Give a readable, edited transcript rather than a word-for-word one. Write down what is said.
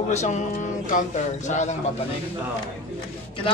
Ubos yung counter, saka lang babalik. Oo.